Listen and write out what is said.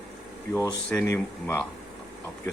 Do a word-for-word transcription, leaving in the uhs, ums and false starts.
Pure Cinema. आपके।